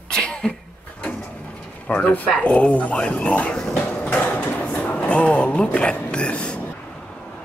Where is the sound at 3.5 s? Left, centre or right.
Centre.